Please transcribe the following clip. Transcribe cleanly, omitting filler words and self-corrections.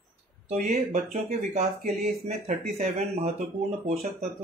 तो ये बच्चों के विकास के लिए इसमें 37 महत्वपूर्ण पोषक तत्व।